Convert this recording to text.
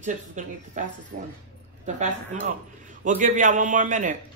Chips is gonna eat the fastest one. The fastest amount. We'll give y'all one more minute.